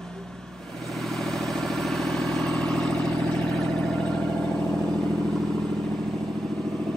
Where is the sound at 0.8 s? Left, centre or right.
Centre.